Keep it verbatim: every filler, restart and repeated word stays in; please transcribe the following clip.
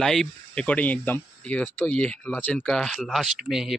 Live recording एकदम। देखिए दोस्तों ये लाचेन का लास्ट में ये।